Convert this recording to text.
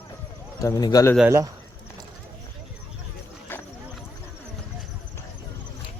तर आम्ही निघालो जायला.